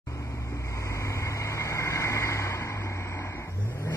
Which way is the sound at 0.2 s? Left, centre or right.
Left.